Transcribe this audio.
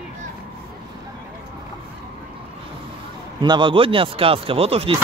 Новогодняя сказка. Вот уж.